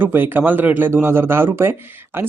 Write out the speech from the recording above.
रुपये, कमाल दर भेटले 2010 रुपये आणि.